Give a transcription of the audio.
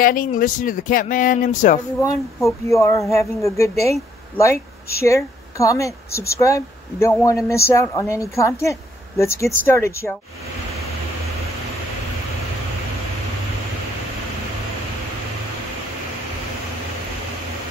Chatting, listen to the Catman himself. Everyone, hope you are having a good day. Like, share, comment, subscribe. You don't want to miss out on any content. Let's get started, shall we?